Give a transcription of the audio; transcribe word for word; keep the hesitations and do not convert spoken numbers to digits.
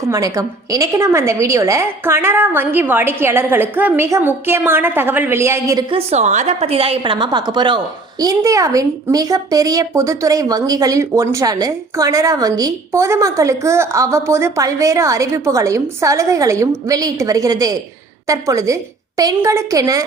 வணக்கம். இன்னைக்கு நம்ம அந்த வீடியோல கனரா வங்கி வாடிக்கையாளர்களுக்கு மிக முக்கியமான தகவல் வெளியாகி இருக்கு. ஸோ அதை பத்தி தான் இப்ப நம்ம பார்க்க போறோம். இந்தியாவின் மிக பெரிய பொதுத்துறை வங்கிகளில் ஒன்றான கனரா வங்கி பொதுமக்களுக்கு அவ்வப்போது பல்வேறு அறிவிப்புகளையும் சலுகைகளையும் வெளியிட்டு வருகிறது. தற்பொழுது பெண்களுக்கென